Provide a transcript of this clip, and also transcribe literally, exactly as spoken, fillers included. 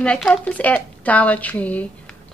And I got this at Dollar Tree.